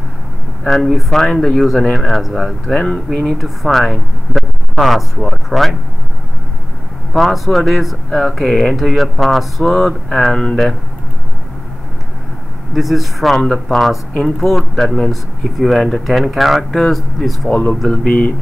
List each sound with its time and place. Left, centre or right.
1.1 s speech: centre
7.2 s speech: centre
12.7 s speech: centre
17.5 s speech: left